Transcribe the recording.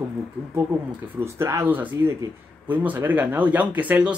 Como que un poco como que frustrados así de que pudimos haber ganado, ya aunque sea el 2.